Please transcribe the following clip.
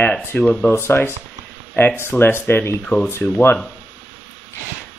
Add 2 on both sides, x less than equal to 1.